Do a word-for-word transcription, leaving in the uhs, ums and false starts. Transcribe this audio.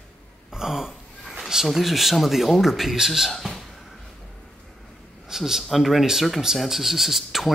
Oh, so these are some of the older pieces. This is Under Any Circumstances. This is twenty.